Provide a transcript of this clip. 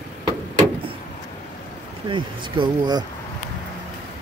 Okay, let's go.